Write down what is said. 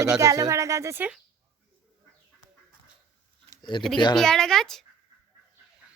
এদিকে অ্যালোভেরা গাছ আছে। এদিকে পেয়ারা গাছ।